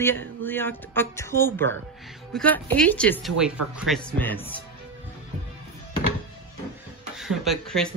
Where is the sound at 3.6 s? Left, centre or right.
Right.